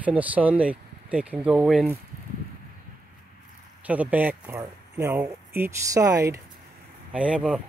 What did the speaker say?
In the sun, they can go in to the back part. Now each side I have a